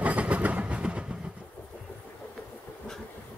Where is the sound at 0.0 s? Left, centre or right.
Right.